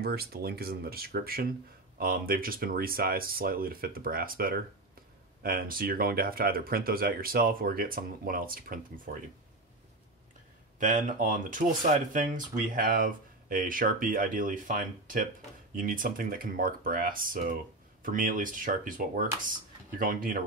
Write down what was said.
The link is in the description. They've just been resized slightly to fit the brass better. And so you're going to have to either print those out yourself or get someone else to print them for you. Then on the tool side of things, we have a Sharpie, ideally fine tip. You need something that can mark brass, so for me at least, a Sharpie is what works. You're going to need a